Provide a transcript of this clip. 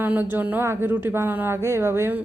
বানানোর জন্য আগে রুটি বানানোর আগে এভাবে।